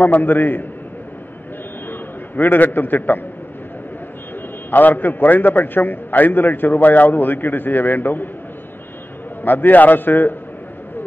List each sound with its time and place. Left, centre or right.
0.0 s a man's voice: left
1.9 s a man's voice: left
4.6 s a man's voice: left
9.4 s a man's voice: left